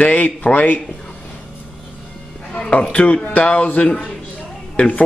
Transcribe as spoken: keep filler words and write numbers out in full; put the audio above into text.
A plate of two thousand.